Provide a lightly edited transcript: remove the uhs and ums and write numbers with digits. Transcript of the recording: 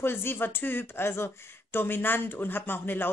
Impulsiver Typ, also dominant und habe mal auch eine laute.